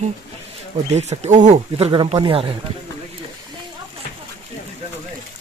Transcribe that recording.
और देख सकते, ओहो इधर गर्म पानी आ रहा है।